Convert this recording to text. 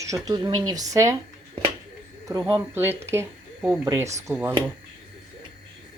Що тут мені все кругом плитки побризкувало.